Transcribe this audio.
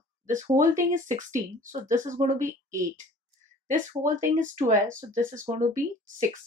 This whole thing is 16, so this is going to be 8. This whole thing is 12, so this is going to be 6.